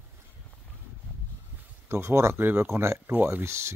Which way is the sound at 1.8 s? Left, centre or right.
Right.